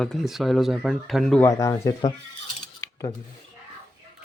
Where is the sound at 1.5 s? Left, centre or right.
Centre.